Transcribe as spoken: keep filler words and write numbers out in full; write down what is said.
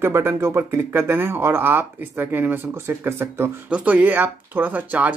के बटन के ऊपर क्लिक कर देना है और आप इस तरह के एनिमेशन को सेट कर सकते हो। दोस्तों ये ऐप थोड़ा सा चार्ज।